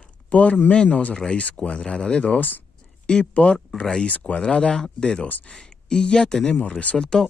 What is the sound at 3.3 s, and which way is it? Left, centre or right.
Speech, left.